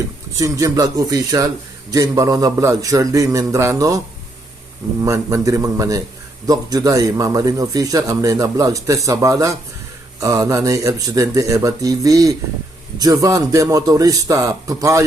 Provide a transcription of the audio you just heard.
Sinjin Vlog Official, Jane Barona Vlog, Shirley Mendrano, Mandirimang Mane, Doc Juday, Mama Lynn Official, Amlena Vlogs, Tess Sabala, Nanay El Presidente Eva TV, Jovan De Motorista, Papaya.